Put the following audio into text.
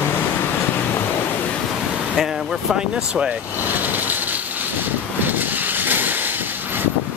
And we're fine this way.